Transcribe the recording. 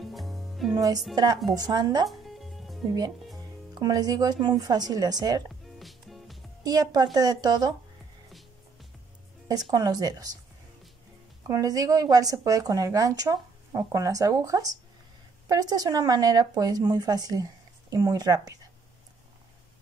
nuestra bufanda. Muy bien, como les digo, es muy fácil de hacer y aparte de todo es con los dedos. Como les digo, igual se puede con el gancho o con las agujas, pero esta es una manera pues muy fácil y muy rápida.